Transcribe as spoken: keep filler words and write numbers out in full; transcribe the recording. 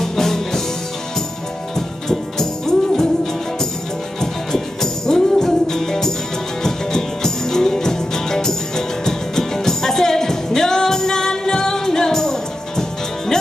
For me. Ooh, ooh. I said, no, no, no, no.